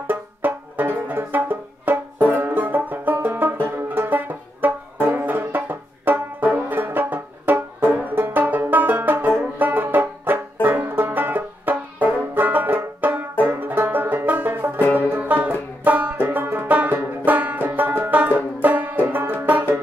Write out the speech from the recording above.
Pull up the plastic, let my little water bottle so I figured water bottle.